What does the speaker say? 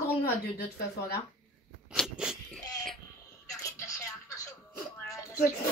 Gånger har du dött, får jag fråga? Jag kan inte ens räkna så många gånger.